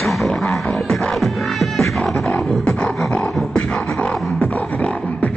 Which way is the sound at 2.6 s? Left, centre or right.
Left.